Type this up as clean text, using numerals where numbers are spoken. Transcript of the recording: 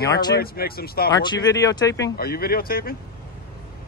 Aren't you? Makes them stop Aren't you videotaping? Are you videotaping?